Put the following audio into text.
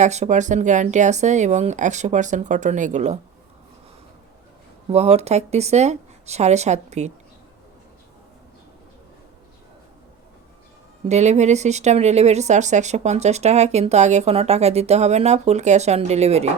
100% guarantee আছে এবং 100% cotton এগুলো। বহর থাকতেছে 7.5 fit. Delivery system, delivery charge 150 টাকা, কিন্তু আগে কোনো টাকা দিতে হবে না, full cash on delivery.